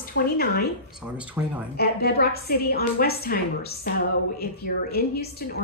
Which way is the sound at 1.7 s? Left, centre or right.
Left.